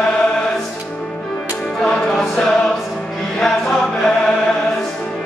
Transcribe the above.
Find ourselves, be at our best.